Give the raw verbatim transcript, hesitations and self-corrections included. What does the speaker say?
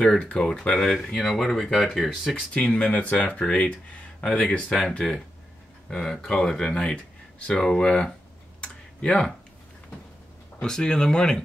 Third coat. But I, you know, what do we got here? sixteen minutes after eight. I think it's time to uh, call it a night. So, uh, yeah, we'll see you in the morning.